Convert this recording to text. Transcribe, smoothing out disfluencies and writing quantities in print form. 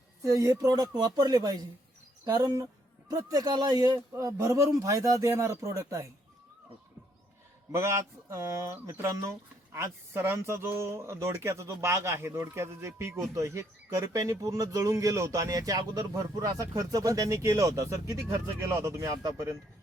ते हे प्रोडक्ट वापरले पाहिजे, कारण प्रत्येकाला हे भरभरून फायदा देणारं प्रोडक्ट आहे. बघा आज मित्रांनो, आज सरांचा जो दोडक्याचा जो बाग आहे, दोडक्याचं जे पीक होतं हे करप्याने पूर्ण जळून गेलं होतं आणि याच्या अगोदर भरपूर असा खर्च पण त्यांनी केला होता. सर, किती खर्च केला होता तुम्ही आतापर्यंत?